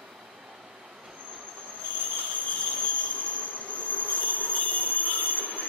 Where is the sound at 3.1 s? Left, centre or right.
Right.